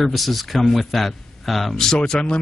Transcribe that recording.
Services come with that. So it's unlimited.